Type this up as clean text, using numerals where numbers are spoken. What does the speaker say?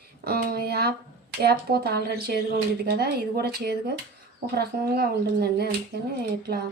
App పూత already చేదుగా ఉండేది కదా, ఇది కూడా చేదుగా ఒక రకంగా ఉంటుందండి. అందుకని ఇట్లా.